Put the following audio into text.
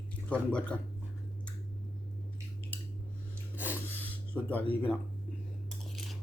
ส่วนเบิดก่อน สุดยอดดีพี่น้อง